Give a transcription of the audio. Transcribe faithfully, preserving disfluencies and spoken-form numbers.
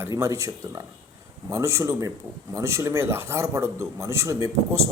మరీ మరీ చెప్తున్నాను, మనుషులు మెప్పు, మనుషుల మీద ఆధారపడొద్దు, మనుషుల మెప్పు కోసం.